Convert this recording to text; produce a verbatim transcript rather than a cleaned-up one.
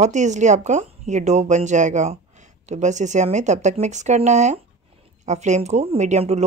बहुत ही ईजिली आपका ये डो बन जाएगा। तो बस इसे हमें तब तक मिक्स करना है। आप फ्लेम को medium to low.